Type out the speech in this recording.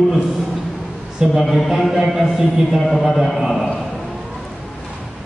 Kudus sebagai tanda kasih kita kepada Allah.